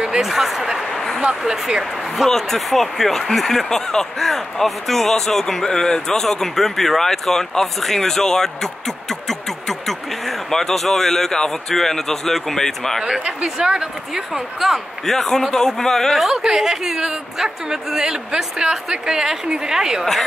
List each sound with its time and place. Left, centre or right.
0.2 s speech: centre
0.9 s a sound: centre
1.4 s a woman's voice: centre
2.2 s speech: centre
13.0 s speech: right
14.1 s a woman's voice: centre
15.0 s speech: centre
16.3 s a woman's voice: centre